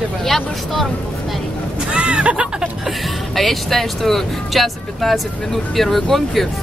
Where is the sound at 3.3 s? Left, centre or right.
Centre.